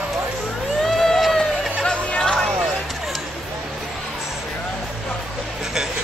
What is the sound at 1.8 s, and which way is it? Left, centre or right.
Music, left.